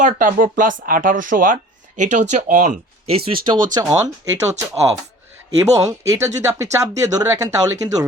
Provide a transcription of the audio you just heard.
Turbo plus 1800 watt, এটা হচ্ছে on, এই সুইচটা হচ্ছে অন, এটা হচ্ছে অফ। এবং এটা যদি আপনি চাপ দিয়ে ধরে রাখেন তাহলে কিন্তু